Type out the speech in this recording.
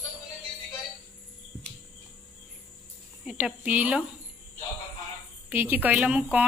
ଏଟା ପିଇଲ, ପିଇକି କହିଲ ମୁଁ କ'ଣ।